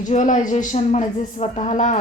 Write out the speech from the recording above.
Visualisation म्हणजे स्वतःला.